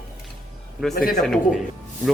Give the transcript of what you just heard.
รู้สึกสนุกดี